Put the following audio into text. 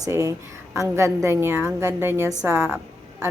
Ang ganda niya sa